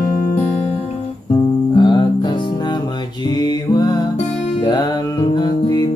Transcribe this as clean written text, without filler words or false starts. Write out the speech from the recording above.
Atas nama jiwa dan hati.